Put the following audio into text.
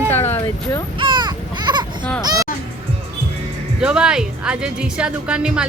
કંટાળો આવે છે જો. હા, જો ભાઈ, આજે જીશા દુકાનની.